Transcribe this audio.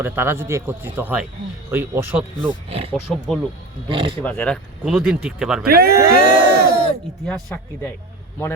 তারা যদি একত্রিত হয়, ওই অসৎ লোক, অসভ্য লোক, দুর্নীতিবাজ, এরা কোনোদিন টিকতে পারবে না। ইতিহাস সাক্ষী দেয়। মনে।